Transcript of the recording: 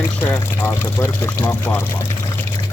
Менше, а тепер пішла фарба.